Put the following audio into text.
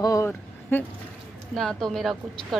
और ना तो मेरा कुछ।